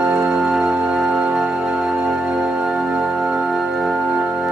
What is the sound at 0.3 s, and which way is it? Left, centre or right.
Music, centre.